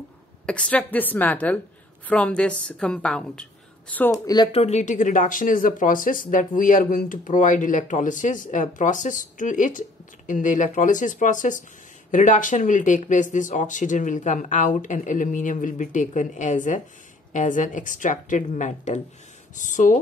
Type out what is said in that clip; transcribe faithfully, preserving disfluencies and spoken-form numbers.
Extract this metal from this compound. So electrolytic reduction is the process that we are going to provide electrolysis uh, process to it. In the electrolysis process, reduction will take place. This oxygen will come out and aluminium will be taken as a as an extracted metal. So